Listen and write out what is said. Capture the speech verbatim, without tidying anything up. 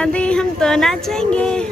हम तो नाचेंगे।